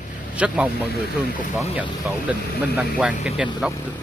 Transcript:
Rất mong mọi người thương cùng đón nhận tổ đình Minh Đăng Quang Ken Ken Vlog.